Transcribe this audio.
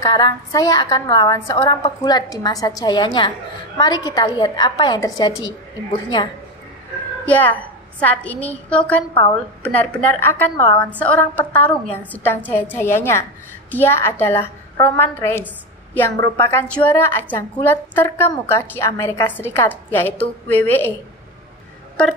Sekarang saya akan melawan seorang pegulat di masa jayanya. Mari kita lihat apa yang terjadi, imbuhnya. Ya, saat ini Logan Paul benar-benar akan melawan seorang petarung yang sedang jaya-jayanya. Dia adalah Roman Reigns, yang merupakan juara ajang gulat terkemuka di Amerika Serikat, yaitu WWE.